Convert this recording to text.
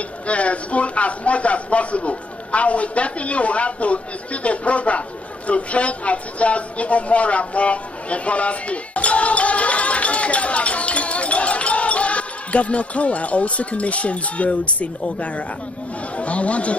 School as much as possible. And we definitely will have to institute a program to train our teachers even more and more in further skills. Governor Okowa also commissions roads in Oghara. I want to